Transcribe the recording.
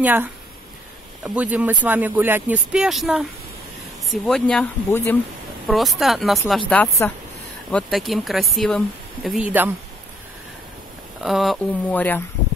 Будем мы с вами гулять неспешно. Сегодня будем просто наслаждаться вот таким красивым видом у моря.